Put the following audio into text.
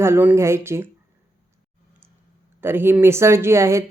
घालून घ्यायची. तर ही मिसळ जी आहे.